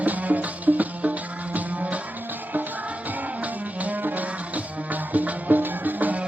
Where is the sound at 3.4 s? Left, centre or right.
Right.